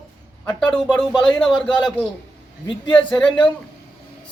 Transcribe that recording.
అట్టడుగు బడుగు బలహీన వర్గాలకు విద్య శరణ్యం.